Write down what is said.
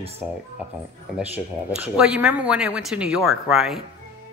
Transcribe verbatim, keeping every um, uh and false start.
Mistake, I think, and they should have. They should have. Well, you remember when they went to New York, right?